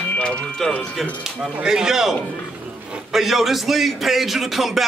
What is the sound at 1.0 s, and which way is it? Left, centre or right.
Speech, centre.